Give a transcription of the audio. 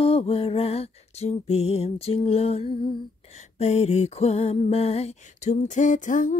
ราะว่ารักจึงเปี่ยมจึงล้น ไปด้วยความหมายทุ่มเททั้ง